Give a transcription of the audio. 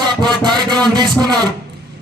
కార్యక్రమం తీసుకున్నారు.